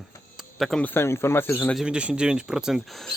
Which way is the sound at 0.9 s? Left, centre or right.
Left.